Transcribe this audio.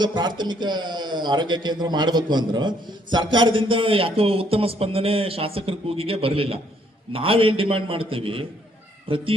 ಪ್ರಾಥಮಿಕ ಆರೋಗ್ಯ ಕೇಂದ್ರ ಮಾಡಬೇಕು ಅಂದ್ರು ಸರ್ಕಾರದಿಂದ ಯಾಕೋ ಉತ್ತಮ ಸ್ಪಂದನೆ ಶಾಸಕರ ಕೂಗಿಗೆ ಬರಲಿಲ್ಲ. ನಾವೇನ್ ಡಿಮ್ಯಾಂಡ್ ಮಾಡ್ತೀವಿ, ಪ್ರತಿ.